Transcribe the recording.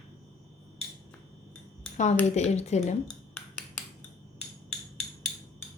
Kahveyi de eritelim.